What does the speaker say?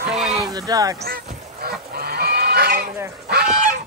Showing you the ducks. Over there.